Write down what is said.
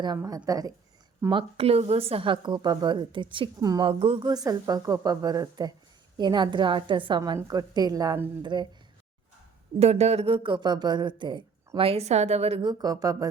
ಮಾತಾಡಿ. ಮಕ್ಳಿಗೂ ಸಹ ಕೋಪ ಬರುತ್ತೆ, ಚಿಕ್ಕ ಮಗುಗೂ ಸ್ವಲ್ಪ ಕೋಪ ಬರುತ್ತೆ ಏನಾದರೂ ಆಟ ಸಾಮಾನು ಕೊಟ್ಟಿಲ್ಲ ಅಂದರೆ. ದೊಡ್ಡವ್ರಿಗೂ ಕೋಪ ಬರುತ್ತೆ, ವಯಸ್ಸಾದವ್ರಿಗೂ ಕೋಪ ಬರುತ್ತೆ.